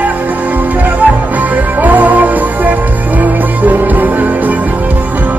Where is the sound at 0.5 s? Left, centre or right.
Right.